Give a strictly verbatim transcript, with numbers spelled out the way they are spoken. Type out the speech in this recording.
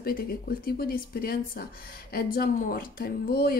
Sapete che quel tipo di esperienza è già morta in voi.